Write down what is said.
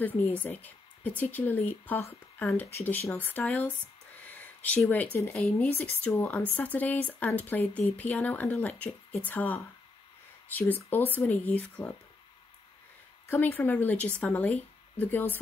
Of music, particularly pop and traditional styles. She worked in a music store on Saturdays and played the piano and electric guitar. She was also in a youth club. Coming from a religious family, the girls